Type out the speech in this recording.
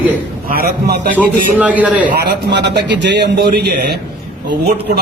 ಭಾರತ್ ಮಾತಾ ಸೋತು ಸುಣ್ಣಾಗಿದ್ದಾರೆ. ಭಾರತ್ ಮಾತಾ ಕಿ ಜೈ ಎಂಬವರಿಗೆ ಓಟ್ ಕೊಡ.